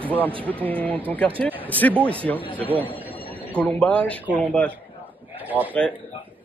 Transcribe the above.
Découvrir un petit peu ton quartier. C'est beau ici, hein. C'est bon. Colombage. Colombage. Bon, après,